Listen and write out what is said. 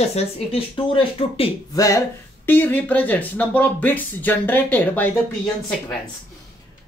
It is 2 raised to t, where t represents number of bits generated by the PN sequence.